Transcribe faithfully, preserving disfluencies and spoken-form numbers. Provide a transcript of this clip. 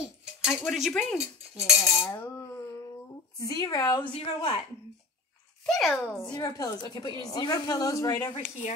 I, what did you bring? Zero. Zero. Zero what? Pillow. Zero pillows. Okay, put your zero pillows right over here.